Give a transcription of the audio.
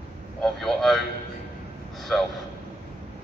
Of your own self.